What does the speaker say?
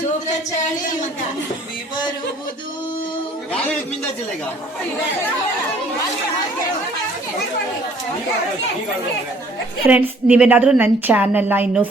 ಚಳಿಯು ತುಂಬಿ ಬರುವುದು. ಫ್ರೆಂಡ್ಸ್, ನೀವೇನಾದರೂ ನನ್ನ ಚಾನಲ್ನ ಇನ್ನೂ